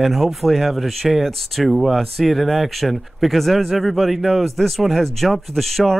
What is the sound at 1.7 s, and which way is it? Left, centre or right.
A man's voice, centre.